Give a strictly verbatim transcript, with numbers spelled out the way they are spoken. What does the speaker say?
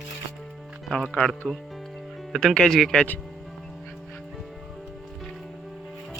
तेव्हा काढतो. प्रथम कॅच घे, कॅच.